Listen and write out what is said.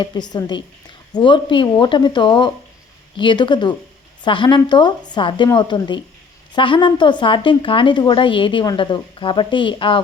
నేర్పిస్తుంది. ఓర్పి ఓటమితో ఎదుగదు, సహనంతో సాధ్యమవుతుంది. సహనంతో సాధ్యం కానిది కూడా ఏదీ ఉండదు. కాబట్టి ఆ.